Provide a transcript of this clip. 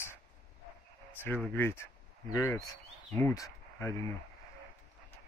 It's really great. Great mood, I don't know.